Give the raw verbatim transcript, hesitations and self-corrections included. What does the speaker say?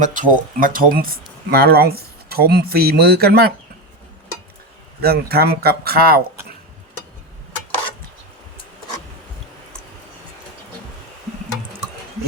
มาโชมาชมมาลองชมฝีมือกันมั่ง เรื่องทำกับข้าว